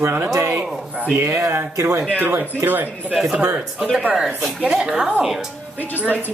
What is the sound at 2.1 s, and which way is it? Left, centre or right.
Speech, right.